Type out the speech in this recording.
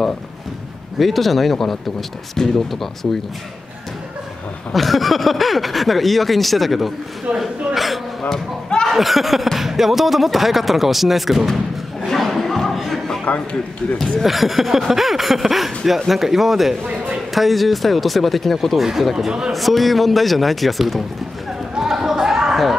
ウェイトじゃないのかなって思いました。スピードとかそういうの。なんか言い訳にしてたけど。いや、もともともっと速かったのかもしれないですけど。緩急綺麗ですよ。いや、なんか今まで体重さえ落とせば的なことを言ってたけど、そういう問題じゃない気がすると思って。はい。